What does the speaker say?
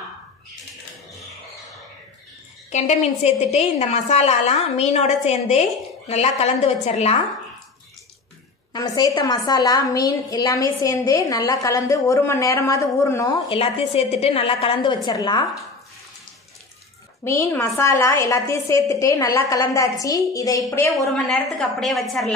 கெண்டை மீன் சேர்த்துட்டு இந்த மசாலாலாம் மீனோட சேர்ந்து நல்லா கலந்து வச்சிடலாம். நம்ம சேர்த்த மசாலா மீன் எல்லாமே சேர்ந்து நல்லா கலந்து 1 மணி நேரமாவது ஊறணும். எல்லாத்தையும் சேர்த்துட்டு நல்லா கலந்து வச்சிடலாம். மீன் மசாலா எல்லாத்தையும் சேர்த்துட்டு நல்லா கலந்தாச்சு. இதை இப்படியே 1 மணி நேரத்துக்கு அப்படியே வச்சிடலாம்.